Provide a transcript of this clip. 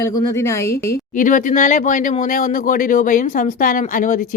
നൽകുന്നതിനായി 24.31 കോടി രൂപയും സംസ്ഥാനം അനുവദിച്ചിരുന്നു.